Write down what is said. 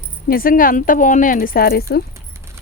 నిజంగా అంత బాగున్నాయండి శారీస్.